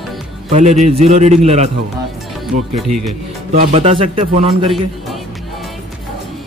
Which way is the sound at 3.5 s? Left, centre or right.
Right.